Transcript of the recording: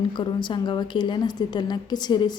करून सांगावा. केल्या नसतील तर नक्कीच हे रेसिपी.